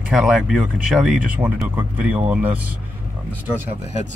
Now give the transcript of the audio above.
Cadillac, Buick, and Chevy. Just wanted to do a quick video on this. This does have the heads